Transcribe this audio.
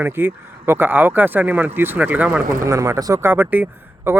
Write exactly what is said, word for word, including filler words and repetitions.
మనకి ఒక అవకాశాన్ని మనం తీసుకున్నట్లుగా మనకు ఉంటుందన్నమాట. సో కాబట్టి ఒక.